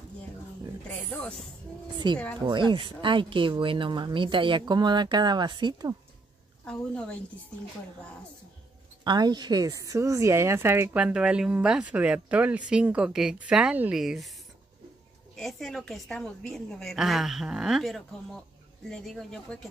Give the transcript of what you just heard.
Llevan entre dos. Sí, pues. Ay, qué bueno, mamita. ¿Y a cómo da cada vasito? A 1.25 el vaso. Ay, Jesús, ya sabe cuánto vale un vaso de atol, 5 quetzales. Ese es lo que estamos viendo, ¿verdad? Ajá. Pero como le digo yo, pues que